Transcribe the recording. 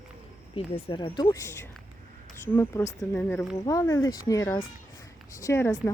Піде зараз дощ, щоб ми просто не нервували лишній раз. Ще раз.